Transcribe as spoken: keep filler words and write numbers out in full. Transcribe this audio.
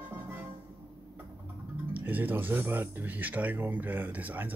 Ihr seht auch selber, durch die Steigerung der, des Einsatzes.